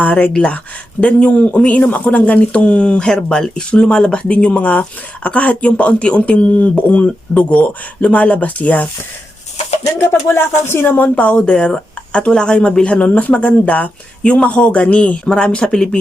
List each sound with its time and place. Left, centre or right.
0.0 s speech: left
10.1 s speech: left
11.1 s speech: left